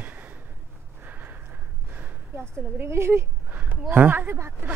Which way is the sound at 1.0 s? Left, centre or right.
Right.